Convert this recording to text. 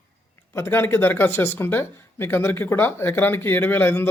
పథకానికి దరఖాస్తు చేసుకుంటే మీకు అందరికీ కూడా ఎకరానికి 7,500.